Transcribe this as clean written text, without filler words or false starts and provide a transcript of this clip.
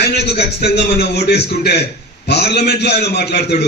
ఆయనకు ఖచ్చితంగా మనం ఓటేసుకుంటే పార్లమెంట్ లో ఆయన మాట్లాడతాడు.